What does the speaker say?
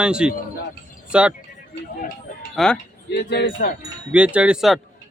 80 60, हा, 42 60.